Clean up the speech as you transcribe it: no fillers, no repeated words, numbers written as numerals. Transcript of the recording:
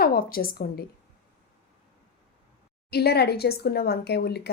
Stove off చేసుకోండి. ఇలా ready చేసుకున్న వంకాయ ఉల్లికాయ.